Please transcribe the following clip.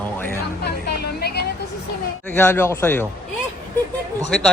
Oh, ayan. Ang pantalon. May ganito si Sine. Regalo ako sa'yo. Bakit?